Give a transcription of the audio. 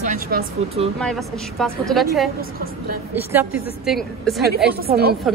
So ein Spaßfoto. Mai, was ein Spaßfoto, Leute. Ich glaube, dieses Ding ist halt echt vom